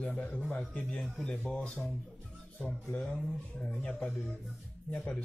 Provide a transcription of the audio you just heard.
Remarquez bien, tous les bords sont pleins, il n'y a pas de.